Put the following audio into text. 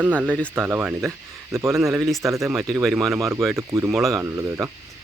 നല്ലൊരു സ്ഥലമാണിത്. അതുപോലെ നിലവിൽ ഈ സ്ഥലത്തെ മറ്റൊരു വരുമാന മാർഗ്ഗമായിട്ട് കുരുമുളകാണുള്ളത് കേട്ടോ.